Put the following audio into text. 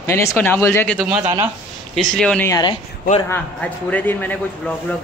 मैंने इसको ना बोल दिया कि तुम मत आना, इसलिए वो नहीं आ रहा है। और हाँ, आज पूरे दिन मैंने कुछ ब्लॉग।